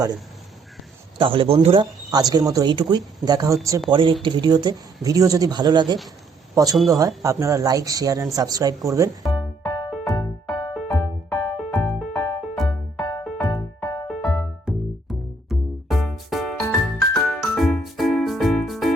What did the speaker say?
পারেন। তাহলে বন্ধুরা, আজকের মতো এইটুকুই। দেখা হচ্ছে পরের একটি ভিডিওতে। ভিডিও যদি ভালো লাগে, পছন্দ হয়, আপনারা like, share and subscribe করবেন।